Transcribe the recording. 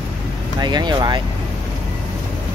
Đây gắn vô lại.